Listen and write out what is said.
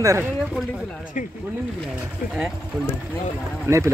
Cold drink पिला रहा है, कोल्ड ड्रिंक पिला रहा है, कोल्ड ड्रिंक नहीं पिला।